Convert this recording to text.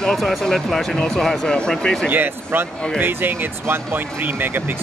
It also has a LED flash and also has a front facing. Yes, front facing, it's 1.3 megapixel.